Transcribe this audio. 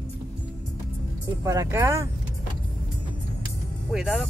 Y para acá, cuidado.